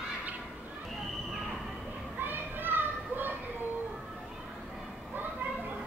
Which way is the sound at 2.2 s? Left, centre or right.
Right.